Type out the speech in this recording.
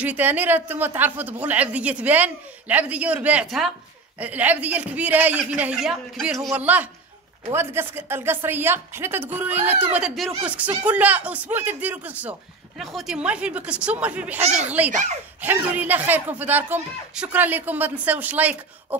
ثاني راه نتوما تعرفوا تبغوا العبديه تبان، العبديه ورباعتها، العبديه الكبيرة هي فينا هي، الكبير هو الله. وهاد القصريه حنا تتقولوا لنا نتوما تديروا كسكسو كل أسبوع تديروا كسكسو. حنا خوتي مالفين بالكسكسو، مالفين بالحاجة الغليظة. الحمد لله خيركم في داركم. شكرا لكم، ما تنساوش like.